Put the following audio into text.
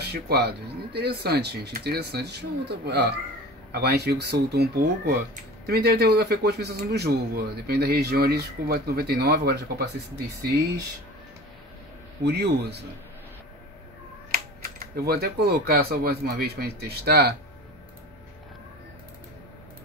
De quadros. Interessante, gente. Interessante. Deixa eu voltar. Ah, agora a gente viu que soltou um pouco, ó. Também deve ter a ver com a otimização do jogo, ó. Depende da região ali, ficou 99, agora já caiu para 66. Curioso. Eu vou até colocar só mais uma vez pra gente testar.